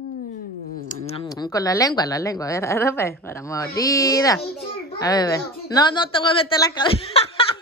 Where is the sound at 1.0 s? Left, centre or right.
Centre.